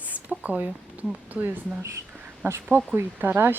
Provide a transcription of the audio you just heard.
Z pokoju. Tu jest nasz pokój i tarasik.